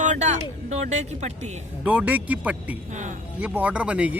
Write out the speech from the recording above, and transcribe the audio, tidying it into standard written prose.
डोडे की पट्टी है। डोडे की पट्टी। ये बॉर्डर बनेगी।